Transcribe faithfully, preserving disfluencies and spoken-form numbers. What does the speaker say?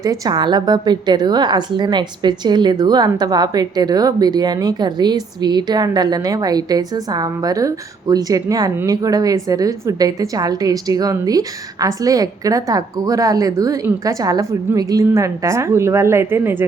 అయితే చాలా బాగా పెట్టారు. అసలు నేను ఎక్స్పెక్ట్ చేయలేదు అంత బాగా పెట్టారు. బిర్యానీ, curry, sweet and అలానే వైట్ రైస్, సాంబారు, ఉల్లి చట్నీ అన్నీ కూడా వేశారు. ఫుడ్ అయితే చాలా టేస్టీగా ఉంది. అసలు ఎక్కడ తక్కువ రాలేదు, ఇంకా చాలా ఫుడ్ మిగిలిందంట. స్కూల్ వాళ్ళు అయితే నిజంగా.